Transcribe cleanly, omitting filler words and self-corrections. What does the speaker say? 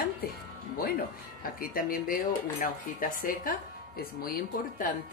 Bueno, aquí también veo una hojita seca, es muy importante.